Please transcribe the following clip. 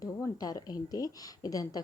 ఉంటారు. ఏంటి ఇదంతా?